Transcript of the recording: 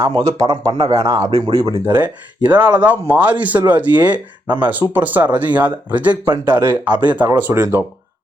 நாம் வந்து படம் பண்ண வேணாம் அப்படின்னு முடிவு பண்ணியிருந்தாரு. இதனால தான் மாரி செல்வராஜையே நம்ம super star Rajinikanth reject பண்ணிட்டாரு அப்படிங்கிற தகவலை சொல்லியிருந்தோம்.